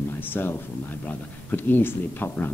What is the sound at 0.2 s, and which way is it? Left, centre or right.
A man's voice, left.